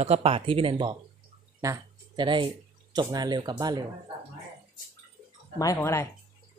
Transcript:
แล้วก็ปาดที่พี่แนนบอก นะ จะได้จบงานเร็วกลับบ้านเร็ว ไม้ของอะไร?